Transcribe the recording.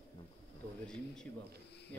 རྡོ་བེར་ཞིམ་ཅིག་བ་བོ།